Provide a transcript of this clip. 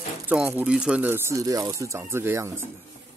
种完狐狸村的饲料是长这个样子。